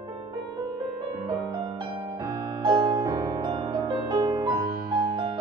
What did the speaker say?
(no speech)